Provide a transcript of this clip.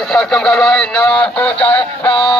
سخت مقابلو آهي، نواب ڪوچ آهي.